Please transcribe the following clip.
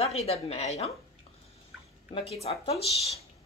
غير داب معايا، ما كيتعطلش.